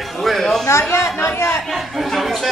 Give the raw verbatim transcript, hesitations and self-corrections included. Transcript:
Not yet, not yet.